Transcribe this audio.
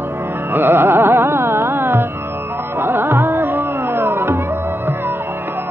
(no speech)